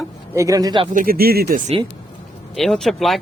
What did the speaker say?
এই গ্যারান্টিটা আপনাদেরকে দিয়ে দিতেছি। এই হচ্ছে প্লাগ।